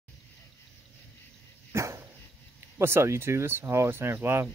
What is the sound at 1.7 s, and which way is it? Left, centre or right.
Dog, right.